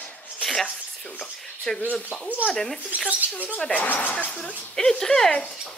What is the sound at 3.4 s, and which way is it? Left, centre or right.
Speech, left.